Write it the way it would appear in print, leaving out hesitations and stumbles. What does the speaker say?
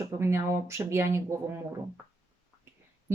Przypominało przebijanie głową muru.